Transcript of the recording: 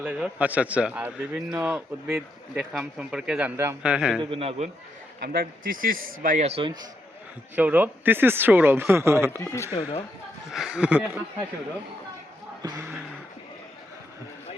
কলেজের। আচ্ছা আচ্ছা। আর বিভিন্ন উদ্ভিদ দেখাম সম্পর্কে জানলাম। হ্যাঁ, হ্যাঁ। গুণাগুণ। আমরা থিসিস ভাই আছেন Sourav. This is Sourav. Thesis Sourav, Sourav.